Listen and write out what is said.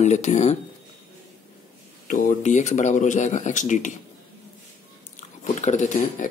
लेते हैं तो dx बराबर हो जाएगा x dt, put कर देते हैं।